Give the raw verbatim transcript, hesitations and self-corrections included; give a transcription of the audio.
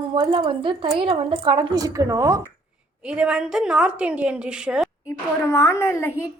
முதல்ல வந்து தயிரை வந்து கடைஞ்சிக்கணும். இது வந்து north Indian dish. இப்போ ஒரு வாணலில் ஹீட்.